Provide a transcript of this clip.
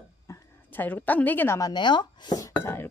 자, 이렇게 딱 4개 남았네요. 자, 이렇게.